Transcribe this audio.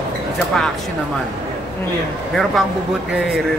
Isa pa action naman. Meron pa akong bubot kay.